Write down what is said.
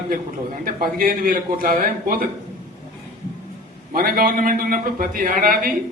కోట్లు అంటే 15,000 కోట్ల ఆదాయం పోతుంది. మన గవర్నమెంట్ ఉన్నప్పుడు ప్రతి ఏడాది.